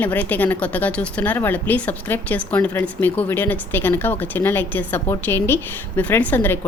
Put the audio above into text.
ఎవరైతే కనుక కొత్తగా చూస్తున్నారో వాళ్ళు ప్లీజ్ సబ్స్క్రైబ్ చేసుకోండి ఫ్రెండ్స్. మీకు వీడియో నచ్చితే కనుక ఒక చిన్న లైక్ చేసి సపోర్ట్ చేయండి. మీ ఫ్రెండ్స్ అందరికీ.